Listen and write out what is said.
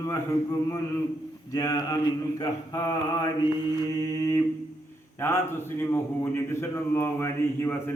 വഹുക്മുൻ ജാഅ മിൻ കഹാരി. ലാ തുസ്ലിമുഹു. നബി സല്ലല്ലാഹു അലൈഹി വസല്ലം.